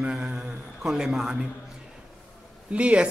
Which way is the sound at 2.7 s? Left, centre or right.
Centre.